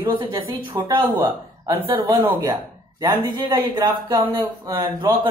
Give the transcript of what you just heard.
0 से जैसे ही छोटा हुआ आंसर 1 हो गया। ध्यान दीजिएगा, ये ग्राफ का हमने ड्रॉ कर।